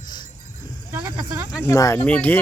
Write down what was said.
तो घेतला सगळं? नाही, मी घे.